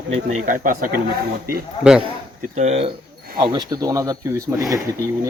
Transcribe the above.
आपल्या इथं नाही काय 5-6 किलोमीटरवरती. तिथं ऑगस्ट 2024मध्ये घेतली ती येऊन.